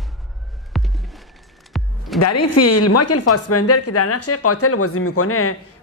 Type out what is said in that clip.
در این فیلم مایکل فاسبندر که در نقش قاتل بازی می‌کنه.